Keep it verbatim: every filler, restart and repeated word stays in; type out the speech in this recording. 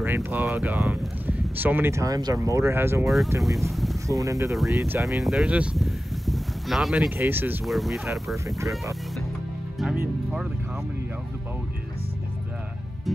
Drain plug. Um, so many times our motor hasn't worked and we've flown into the reeds. I mean, there's just not many cases where we've had a perfect trip. I mean, part of the comedy of the boat is, is the